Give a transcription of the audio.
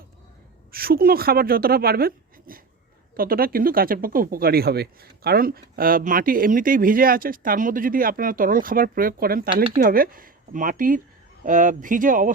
শুকনো খাবার যতটা পারবেন ততটা কিন্তু গাছের পক্ষে উপকারী হবে। কারণ মাটি এমনিতেই ভিজে আছে, তার মধ্যে যদি আপনারা তরল খাবার প্রয়োগ করেন তাহলে কী হবে, মাটির ভিজে অবস্থা।